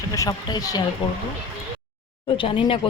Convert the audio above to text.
সবটাই শেয়ার করব। তো জানি না।